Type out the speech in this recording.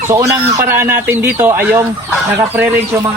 So unang paraan natin dito ay yung naka-pre-range yung mga